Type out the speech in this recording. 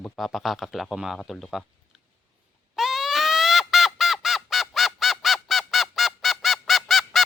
Magpapakakak la ako, mga katuldok, ha.